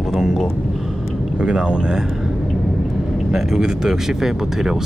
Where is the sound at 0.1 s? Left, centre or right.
Centre.